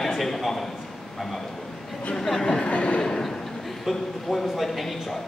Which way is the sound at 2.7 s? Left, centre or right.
Left.